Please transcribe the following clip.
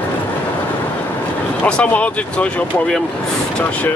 O samochodzie coś opowiem w czasie.